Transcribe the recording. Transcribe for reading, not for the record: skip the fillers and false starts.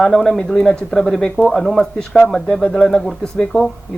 ಮಾನವನ ಮೆದುಳಿನ ಚಿತ್ರ ಬರಿಬೇಕು. ಅನುಮಸ್ತಿಷ್ಕ, ಮಧ್ಯಮೆದುಳನ್ನು ಗುರುತಿಸಬೇಕು.